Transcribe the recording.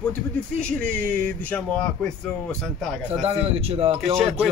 Punti più difficili, diciamo, a questo Sant'Agata. Sant'Agata, sì, che c'era pioggia.